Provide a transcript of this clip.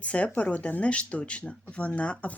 Це порода не штучна, вона.